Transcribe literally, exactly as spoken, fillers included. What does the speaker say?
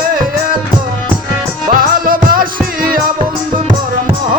এত ভালোবাসিয়া বন্ধু তোর।